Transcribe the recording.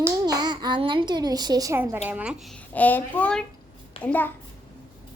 ഇനി ഞാൻ അങ്ങനത്തെ ഒരു വിശേഷമാണ് പറയാൻ പോണേ. എയർപോർട്ട് എന്താ?